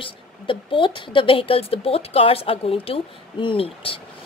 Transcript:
The both the vehicles, the both cars are going to meet.